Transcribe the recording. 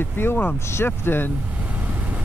Feel when I'm shifting.